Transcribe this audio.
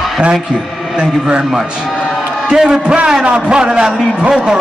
Thank you. Thank you very much. David Bryan on part of that lead vocal.